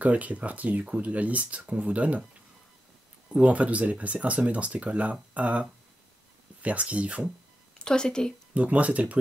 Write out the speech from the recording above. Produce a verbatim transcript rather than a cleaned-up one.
Qui est partie du coup de la liste qu'on vous donne, où en fait vous allez passer un semestre dans cette école-là à faire ce qu'ils y font. Toi, c'était? Donc moi, c'était le.